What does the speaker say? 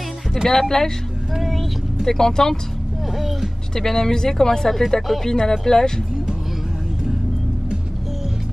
C'était bien la plage? Oui. T'es contente? Oui. Tu t'es bien amusée? Comment s'appelait ta copine à la plage?